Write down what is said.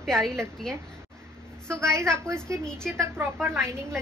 प्यारी लगती है। सो गाइज आपको इसके नीचे तक प्रॉपर लाइनिंग।